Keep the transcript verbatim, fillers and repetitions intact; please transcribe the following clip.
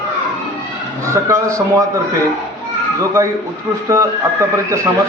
सकाळ समूहातर्फे जो काही उत्कृष्ट आत्तापर्यंतच्या समाज.